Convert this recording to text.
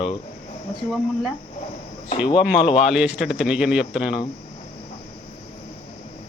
శివమ్ములే. శివమ్మలు వాళ్ళు చేసేటట్టు నీకెందుకు చెప్తా నేను?